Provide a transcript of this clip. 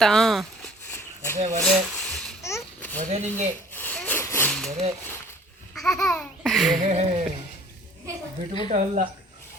ಒದೆ ಒದೆ ಒದೆ ನಿಂಗೆ ಒದೆ ಬಿಟ್ಬಿಟ್ಟು ಅಲ್ಲ.